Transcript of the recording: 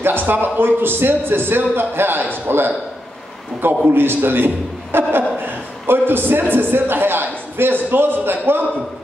Gastava R$ 860, colega, o calculista ali. R$ 860, vezes 12 dá quanto?